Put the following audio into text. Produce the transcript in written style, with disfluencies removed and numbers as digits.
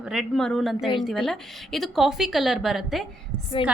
Red maroon ಅಂತ ಹೇಳ್ತೀವಲ್ಲ, ಇದು ಕಾಫಿ ಕಲರ್ ಬರುತ್ತೆ.